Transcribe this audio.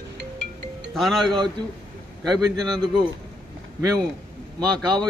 స్థానాలు కావచ్చు కల్పించినందుకు మేము మా కావలి.